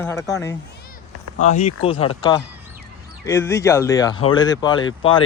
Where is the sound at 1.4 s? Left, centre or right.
Centre.